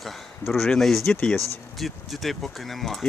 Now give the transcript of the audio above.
Дружина із діти є? Дітей поки нема.